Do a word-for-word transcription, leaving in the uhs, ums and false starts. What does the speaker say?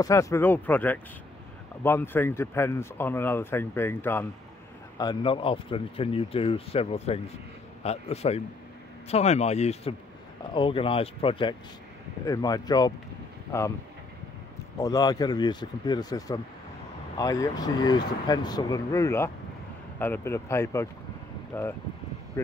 As with all projects, one thing depends on another thing being done, and not often can you do several things at the same time. I used to organise projects in my job, um, although I could have used a computer system, I actually used a pencil and ruler and a bit of paper, uh,